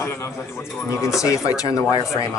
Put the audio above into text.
And you can see if I turn the wireframe